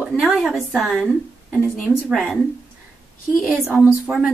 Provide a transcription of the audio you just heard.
Now I have a son, and his name's Ren. He is almost 4 months.